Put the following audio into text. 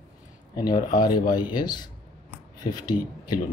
and your RAY is 50 kN.